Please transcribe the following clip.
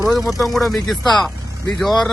రోజు మొత్తం కూడా మీకు ఇస్తా. మీ జవహర్.